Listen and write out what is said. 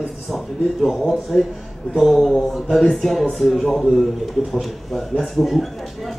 Investisseurs privés de rentrer, d'investir dans ce genre de projet. Voilà, merci beaucoup.